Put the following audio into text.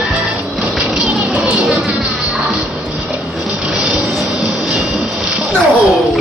No!